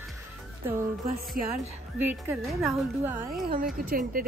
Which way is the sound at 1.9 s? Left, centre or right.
Centre.